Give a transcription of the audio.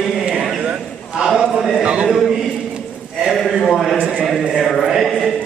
Hand. How about for the end of the week, everyone is hand in the air, right?